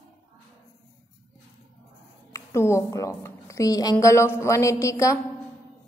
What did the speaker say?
2 o'clock। फिर angle of 180 का।